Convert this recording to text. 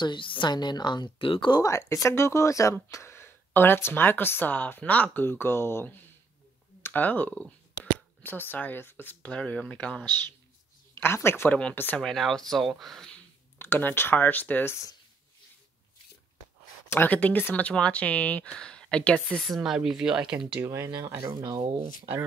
So sign in on Google? Is that Google? Oh, that's Microsoft, not Google. Oh. I'm so sorry. It's blurry. Oh my gosh. I have like 41% right now, so I'm gonna charge this. Okay, thank you so much for watching. I guess this is my review I can do right now. I don't know.